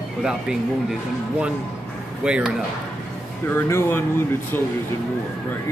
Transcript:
without being wounded in one way or another. There are no unwounded soldiers in war, right?